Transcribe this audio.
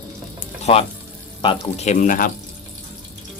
ทอดปลาทูเค็มนะครับ